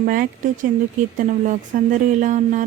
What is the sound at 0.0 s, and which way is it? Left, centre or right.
Speech, right.